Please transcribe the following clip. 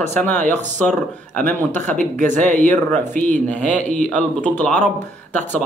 سنة يخسر أمام منتخب الجزائر في نهائي البطولة العرب تحت.